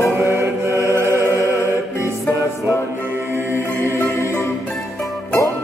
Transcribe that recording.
Verne pisma zvoni.